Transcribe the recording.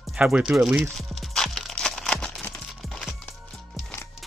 Halfway through at least.